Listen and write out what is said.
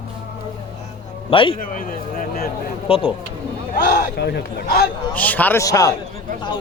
ভাই কত? 7.5।